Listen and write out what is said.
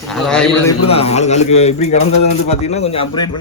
இப்படிதான் ஆளுக்கு இப்படி கிடந்தது வந்து பார்த்தீங்கன்னா கொஞ்சம் அப்கிரேட் பண்ணி.